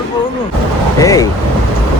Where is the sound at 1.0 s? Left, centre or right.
Centre.